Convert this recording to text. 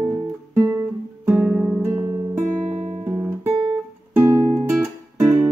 (no speech)